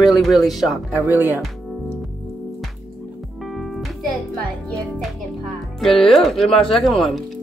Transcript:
Really, really shocked. I really am. You said your second pie. It is. It's my second one.